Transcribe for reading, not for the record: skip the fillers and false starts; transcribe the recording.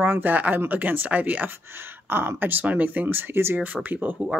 Wrong that I'm against IVF. I just want to make things easier for people who are